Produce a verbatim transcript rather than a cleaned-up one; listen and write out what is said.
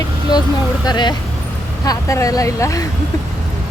Close ಮಾಡಿಬಿಡ್ತಾರೆ, ಆ ಥರ ಎಲ್ಲ ಇಲ್ಲ.